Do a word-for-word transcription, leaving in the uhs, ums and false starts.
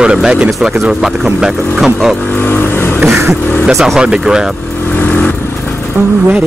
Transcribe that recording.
The back end, it's feel like it's about to come back, come up. That's how hard they grab. Alrighty.